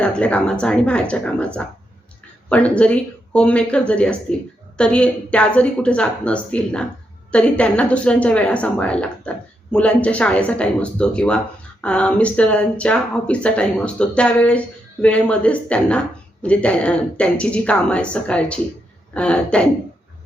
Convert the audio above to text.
घरातल्या कामाचा आणि बाहेरच्या कामाचा. पण जरी होममेकर जरी असतील तरी त्या जरी कुठे जात नसतील ना, तरी त्यांना दुसऱ्यांच्या वेळा सांभाळायला लागतात. मुलांच्या शाळेचा टाईम असतो किंवा मिस्टरांच्या ऑफिसचा टाईम असतो. त्या वेळेमध्येच त्यांना म्हणजे त्यांची जी कामं आहेत सकाळची.